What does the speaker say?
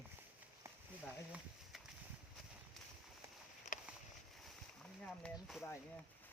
มีหลายอยู่ มันงามแน่ มันสิได้แน่